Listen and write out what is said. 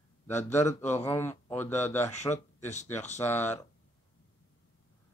د درد او غم او د دهشت استحصار.